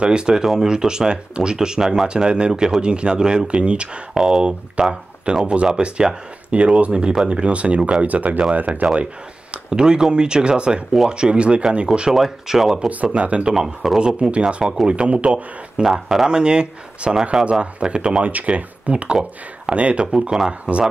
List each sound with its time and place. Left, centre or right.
0.0 s speech: right
4.1 s speech: centre
4.8 s speech: right
9.7 s speech: centre
12.1 s speech: centre
13.0 s speech: right
13.5 s speech: centre
14.9 s speech: right
15.8 s speech: centre
16.3 s speech: right
18.2 s speech: right
20.1 s speech: right